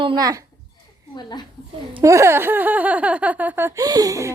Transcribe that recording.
มน่ะ หมดละ